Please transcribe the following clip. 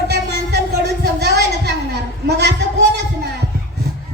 मोठ्या माणसांकडून समजावायला सांगणार. मग असं कोण असणार?